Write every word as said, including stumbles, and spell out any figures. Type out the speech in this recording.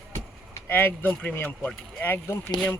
একদম premium quality, একদম premium.